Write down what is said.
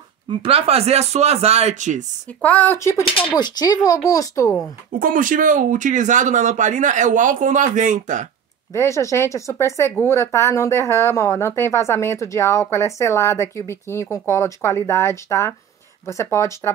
para fazer as suas artes. E qual é o tipo de combustível, Augusto? O combustível utilizado na lamparina é o álcool 90. Veja, gente, é super segura, tá? Não derrama, ó, não tem vazamento de álcool, ela é selada aqui o biquinho com cola de qualidade, tá? Você pode trabalhar.